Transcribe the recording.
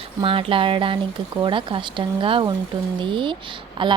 మాట్లాడడానికి కూడా కష్టంగా ఉంటుంది. అలా.